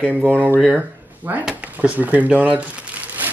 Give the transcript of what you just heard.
Game going over here. What? Krispy Kreme donuts.